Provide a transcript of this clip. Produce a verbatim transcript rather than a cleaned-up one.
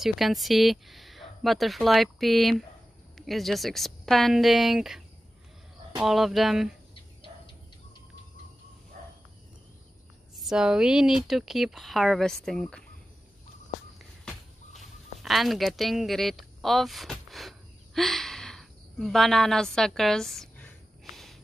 You can see butterfly pea is just expanding, all of them. So we need to keep harvesting and getting rid of banana suckers.